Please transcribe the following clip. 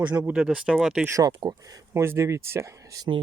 Можна буде доставати й шапку. Ось дивіться, сніг.